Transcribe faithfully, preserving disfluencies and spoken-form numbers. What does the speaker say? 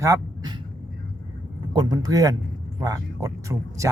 ครับ กดเพื่อนๆฝากกดถูกใจ